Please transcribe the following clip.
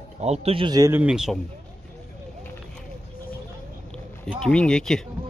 650 000 сом. 2002.